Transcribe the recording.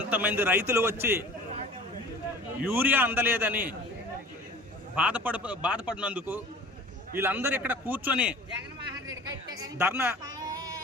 కొంతమంది రైతులు వచ్చి యూరియా అందలేదని బాధపడినందుకు వీళ్ళందరూ ఇక్కడ కూర్చొని ధర్నా.